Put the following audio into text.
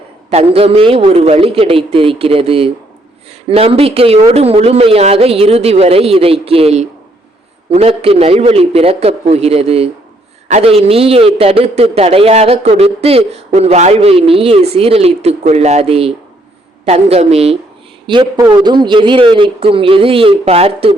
தங்கமே, ஒரு வழி கிடைத்திருக்கிறது. நம்பிக்கையோடு முழுமையாக இறுதி வரை இதை கேள். உனக்கு நல்வழி பிறக்கப் போகிறது. அதை நீயே தடுத்து தடையாக கொடுத்து உன் வாழ்வை நீயே சீரழித்துக் கொள்ளாதே. தங்கமே, எப்போதும் எதிரே நிற்கும் எதிரியை பார்த்து.